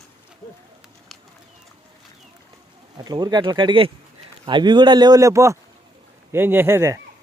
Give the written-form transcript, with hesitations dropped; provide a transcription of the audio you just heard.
అట్లా ఊరికి అట్లా కడిగి అవి కూడా లేవు లేపో, ఏం చేసేదే.